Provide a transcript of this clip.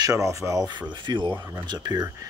Shutoff valve for the fuel runs up here.